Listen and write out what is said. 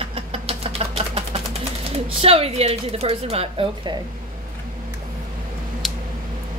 Show me the energy of the person. Okay.